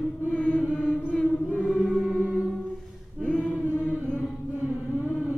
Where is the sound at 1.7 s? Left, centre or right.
Centre.